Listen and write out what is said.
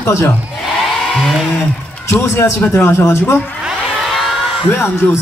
거죠? 네. 좋으세요? 집에 들어가셔가지고? 왜 안 좋으세요?